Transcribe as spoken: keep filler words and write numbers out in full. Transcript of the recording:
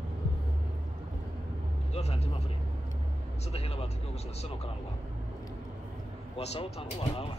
Waa fahamtay maa fadhiya? Saddex iyo labaatankii Augustna sidan oo kalea lagu hadlay. Waa sababtaan u lahaa.